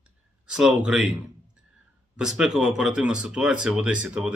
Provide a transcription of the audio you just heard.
Слава Україні! Безпекова оперативна ситуація в Одесі та в